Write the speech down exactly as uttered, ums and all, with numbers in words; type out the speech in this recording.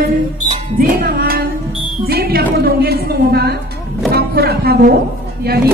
Je mangan je biako donggen smongoba bakora pabo. Ya.